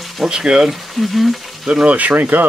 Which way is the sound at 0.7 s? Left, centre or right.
Centre.